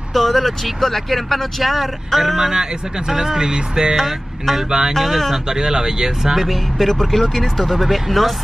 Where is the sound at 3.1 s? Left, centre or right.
Centre.